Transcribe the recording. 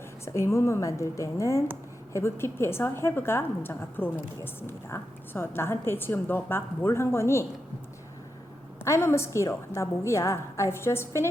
그래서 의문문 만들 때는 have pp에서 have가 문장 앞으로 오면 되겠습니다. 그래서 나한테 지금 너 막 뭘 한 거니? I'm a mosquito. 나 모기야. I've just finished.